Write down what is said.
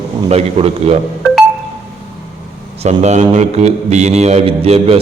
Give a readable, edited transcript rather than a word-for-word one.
ഉണ്ടാക്കി കൊടുക്കുക, സന്താനങ്ങൾക്ക് ദീനിയായ വിദ്യാഭ്യാസം.